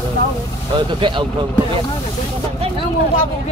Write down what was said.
Thôi cứ kệ ông không có biết.